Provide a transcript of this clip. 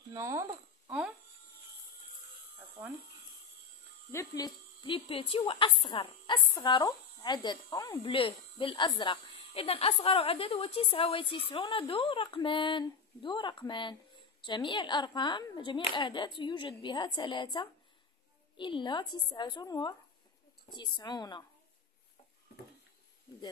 Nombre en، عفوا، le plus petit هو أصغر عدد en bleu، بالأزرق. إذا أصغر عدد هو 99 ذو رقمان، ذو رقمان. جميع الأرقام، جميع الأعداد يوجد بها 3 إلا 99.